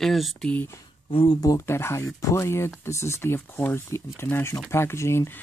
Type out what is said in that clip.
is the rule book that how you play it. This is the, of course, the international packaging.